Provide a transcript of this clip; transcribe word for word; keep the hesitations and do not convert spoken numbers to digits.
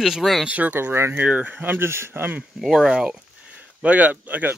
Just running circles around here. I'm just, I'm wore out. But I got, I got.